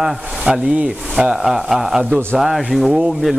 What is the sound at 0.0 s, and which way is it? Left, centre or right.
Speech, right.